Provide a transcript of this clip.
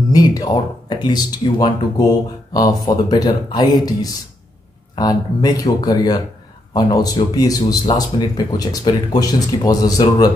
Need, or at least you want to go for the better IITs and make your career and also your PSUs. Last minute में कुछ expected questions की बहुत ज़्यादा ज़रूरत।